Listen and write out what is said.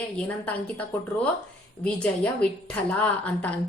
ಏನಂತ ಅಂಕಿತ ಕೊಟ್ರು? ವಿಜಯ ವಿಠಲ ಅಂತ.